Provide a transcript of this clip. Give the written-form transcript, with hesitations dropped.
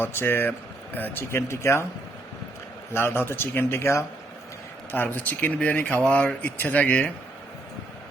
হচ্ছে চিকেন টিকা, লালটা হচ্ছে চিকেন টিকা। তারপর চিকেন বিরিয়ানি খাওয়ার ইচ্ছে জাগে।